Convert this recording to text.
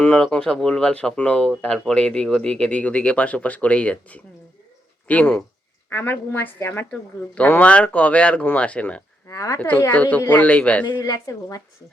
অন্যরকম সব ভুলভাল স্বপ্ন, তারপরে এদিক ওদিক এদিক ওদিক এপাশ ওপাশ করেই যাচ্ছি। কি হুঁ? আমার ঘুম আসছে, আমার তো তোমার কবে আর ঘুম আসে না? আমার তো তো পড়লেই ব্যাস। আমি রিল্যাক্সে ঘুমাচ্ছি।